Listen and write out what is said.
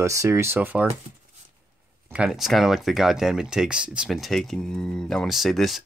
Series so far. It's kind of like the goddamn it's been taking, I want to say this.